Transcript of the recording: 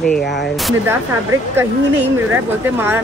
अरे यार निदा फैब्रिक कहीं नहीं मिल रहा है, बोलते मारा।